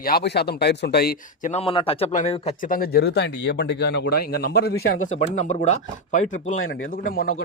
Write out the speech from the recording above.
50% tyres ఉంటాయి. చిన్న మొన్న టచ్అప్లు అనేవి ఖచ్చితంగా జరుగుతాయండి ఏ బండికైనా కూడా. ఇంకా నంబర్ విషయానికి వస్తే బండి నంబర్ కూడా 5999 అండి. ఎందుకంటే మొన్న ఒక